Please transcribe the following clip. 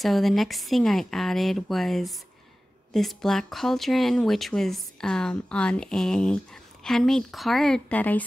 So the next thing I added was this black cauldron, which was on a handmade card that I